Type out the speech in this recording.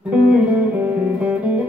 (no speech)